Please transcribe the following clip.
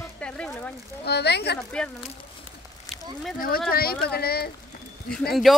Terrible baño. O venga. La pierna, ¿no? Me voy a echar ahí para que le dé. Yo.